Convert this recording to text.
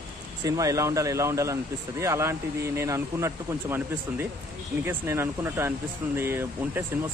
Cinema ఎలా ఉండాలి ఎలా ఉండాలి అనిపిస్తుంది. అలాంటిది నేను అనుకున్నట్టు కొంచెం అనిపిస్తుంది. ఇన్ కేస్ నేను అనుకున్నట్టు అనిపిస్తుంది ఉంటే సినిమా.